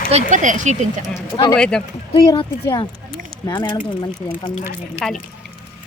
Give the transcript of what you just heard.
ತೊಜ್ಪತೆ sheet ಇಂಚ. ತುಯ್ಯರಾತಿಜ ma'am ಏನೋ ಮಂತಿ ಕಂದ. ಖಾಲಿ.